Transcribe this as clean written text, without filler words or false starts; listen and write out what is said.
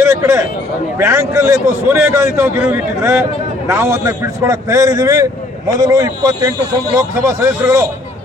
ಬೇರೆ ಕಡೆ ಬ್ಯಾಂಕಲ್ಲಿ ಅಥವಾ ಸೋನಿಯಾ ಗಾಂಧಿ ತಾವು ಗಿರುವಿಗಿಟ್ಟಿದ್ರೆ ನಾವು ಅದನ್ನ ಬಿಡಿಸ್ಕೊಳಕ್ ತಯಾರಿದ್ದೀವಿ. ಮೊದಲು 28 ಲೋಕಸಭಾ ಸದಸ್ಯರುಗಳು.